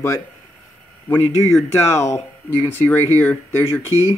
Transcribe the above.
But when you do your dial, you can see right here, there's your key.